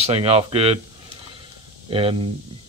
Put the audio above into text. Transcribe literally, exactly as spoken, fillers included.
Thing off good and